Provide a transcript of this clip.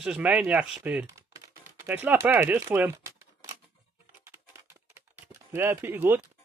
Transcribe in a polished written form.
This is maniac speed. It's not bad, this swim. Yeah, pretty good.